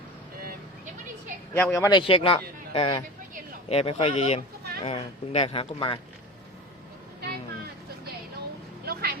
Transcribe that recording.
ยังไม่ได้เช็ค ยังไม่ได้เช็คเนาะเออ ไม่ค่อยเย็นหรอก แอร์ไม่ค่อยเย็นเออเพิ่งได้หาก็มา ได้มาส่วนใหญ่เราขาย